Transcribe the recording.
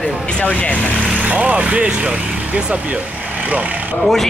Esse é o Jetta. Ó, veja, quem sabia? Pronto. Hoje